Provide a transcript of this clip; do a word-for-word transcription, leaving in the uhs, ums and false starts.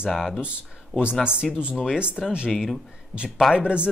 Os nascidos no estrangeiro, de pai brasileiro.